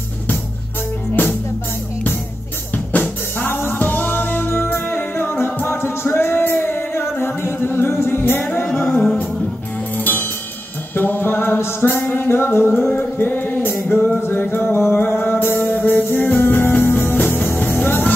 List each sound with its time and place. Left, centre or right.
2.7 s drum kit: left
3.7 s music: left
9.9 s music: left